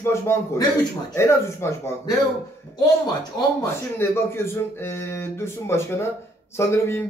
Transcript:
Maç banko. Ne 3 maç? En az 3 maç banko. Ne 10 maç, 10 maç. Şimdi bakıyorsun Dursun Başkan'a sanırım.